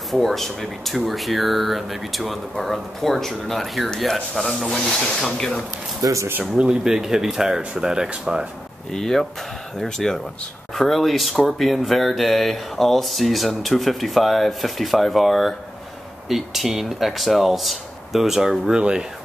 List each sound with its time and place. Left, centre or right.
0.1 s speech: centre
6.0 s speech: right
6.6 s speech: centre
8.9 s speech: centre